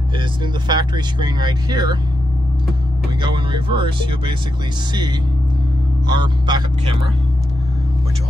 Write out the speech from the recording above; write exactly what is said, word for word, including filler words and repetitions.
Is in the factory screen right here. When we go in reverse, you'll basically see our backup camera, which